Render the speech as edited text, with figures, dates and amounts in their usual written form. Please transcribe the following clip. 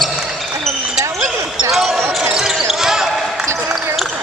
That wasn't a foul at all, Coach, so keep it on your own side.